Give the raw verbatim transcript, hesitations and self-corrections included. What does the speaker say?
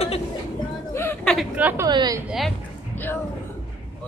I got my neck.